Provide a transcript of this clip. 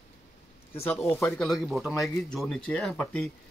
इसके साथ of white colour की बॉटम आएगी, जो नीचे है पट्टी।